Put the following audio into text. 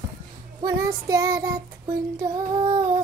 When I stared at the window.